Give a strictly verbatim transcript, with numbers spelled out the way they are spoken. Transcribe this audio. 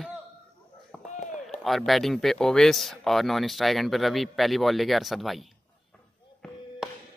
और बैटिंग पे ओवेस और non strike and पे रवि। पहली बॉल लेके अरशद भाई।